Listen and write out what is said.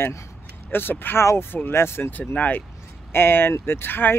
It's a powerful lesson tonight. And the title